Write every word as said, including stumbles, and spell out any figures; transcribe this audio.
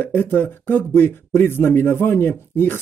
Это как бы предзнаменование их.